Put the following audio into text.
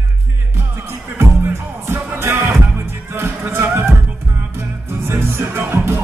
To keep it moving on, showing y'all how it get done, 'cause I'm the verbal combat positional.